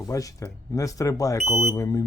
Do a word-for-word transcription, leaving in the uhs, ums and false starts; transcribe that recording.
Бачите, не стрибає, коли ви.